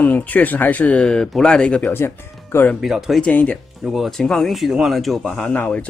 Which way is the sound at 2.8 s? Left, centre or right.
Centre.